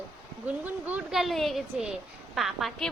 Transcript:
গুনগুন good girl হয়ে গেছে। পাপাকে।